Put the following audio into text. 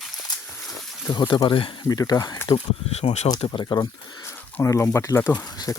তো হতে পারে ভিডিওটা একটু সমস্যা হতে পারে, কারণ অনেক লম্বা টিলা তো সে।